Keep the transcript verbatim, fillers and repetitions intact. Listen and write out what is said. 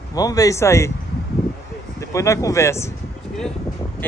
Vamos ver isso aí. Depois nós conversa.